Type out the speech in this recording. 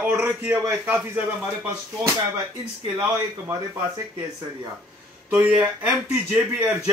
Order किया हुआ है, काफी ज्यादा हमारे पास स्टॉक आया हुआ है। इसके अलावा एक हमारे पास है केसरिया। तो ये MTJBR।